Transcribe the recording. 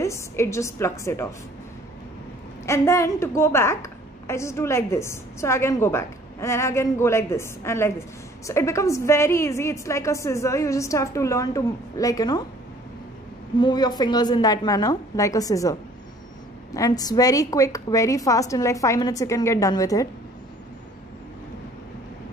It just plucks it off. And then to go back, I just do like this. So I again go back, and then I again go like this and like this. So it becomes very easy. It's like a scissor. You just have to learn to, like, move your fingers in that manner like a scissor. And it's very quick, very fast. In like 5 minutes you can get done with it.